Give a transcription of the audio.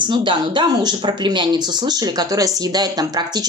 Ну да, мы уже про племянницу слышали, которая съедает там практически